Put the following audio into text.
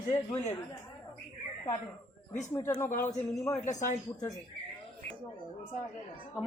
છે, જોઈ લેજો. સ્ટાર્ટિંગ 20 મીટરનો ગાળો છે મિનિમમ, એટલે 60 ફૂટ થશે.